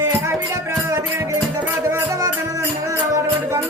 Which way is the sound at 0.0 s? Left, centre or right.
Right.